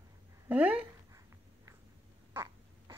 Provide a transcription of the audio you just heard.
Hein?